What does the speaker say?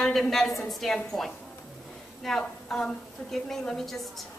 Medicine standpoint. Now, forgive me, let me just